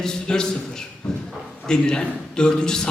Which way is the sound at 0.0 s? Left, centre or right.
Centre.